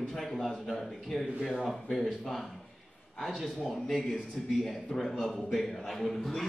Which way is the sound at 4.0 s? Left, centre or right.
Centre.